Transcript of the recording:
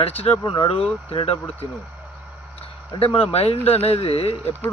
నడిచేటప్పుడు నడువు, తినేటప్పుడు తిను. అంటే మన మైండ్ అనేది ఎప్పుడు.